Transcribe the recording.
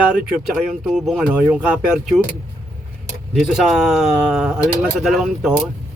Tube tsaka yung tubong ano, yung copper tube. Dito sa alin man sa dalawang to.